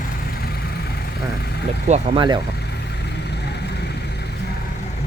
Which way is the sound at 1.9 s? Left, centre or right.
Centre.